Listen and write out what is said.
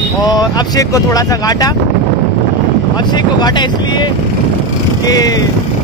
और अभिषेक को थोड़ा सा घाटा, अभिषेक को घाटा इसलिए कि।